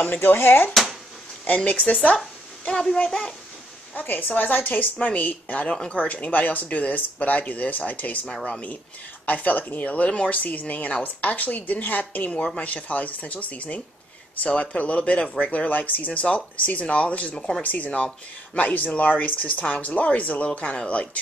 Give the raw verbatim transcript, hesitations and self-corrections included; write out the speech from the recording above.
I'm gonna go ahead and mix this up, and I'll be right back. Okay, so as I taste my meat, and I don't encourage anybody else to do this, but I do this, I taste my raw meat. I felt like it needed a little more seasoning, and I was actually didn't have any more of my Chef Holly's Essential Seasoning. So I put a little bit of regular like seasoned salt, season all. This is McCormick Season All. I'm not using Lawry's this time because Lawry's is a little kind of like